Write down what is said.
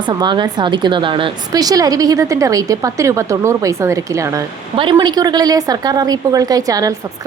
വാങ്ങാൻ സാധിക്കുന്നതാണ്. Special അരിവിഹിതത്തിന്റെ rate 10 രൂപ 90 പൈസ നിരക്കിലാണ്. വരും മണിക്കൂറുകളിലെ സർക്കാർ അറിയിപ്പുകൾക്കായി ചാനൽ സബ്സ്ക്രൈബ്.